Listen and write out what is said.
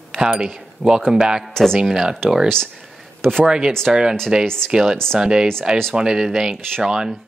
Howdy, welcome back to Zeman Outdoors. Before I get started on today's Skillet Sundays, I just wanted to thank Sean.